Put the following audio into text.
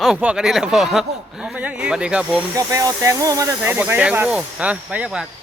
เอ้าพ่อกันนี่แหละพ่อ เอามายังอีก สวัสดีครับผม เจ้าไปเอาแตงโมมาแต่ใส่ เอาบักแตงโมฮะ ใบยักบาท